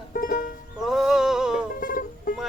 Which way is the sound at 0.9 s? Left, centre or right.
Centre.